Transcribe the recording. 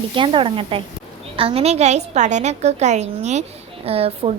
പഠിക്കാൻ തുടങ്ങട്ടെ. അങ്ങനെ ഗൈസ്, പഠനമൊക്കെ കഴിഞ്ഞ് ഫുഡ്.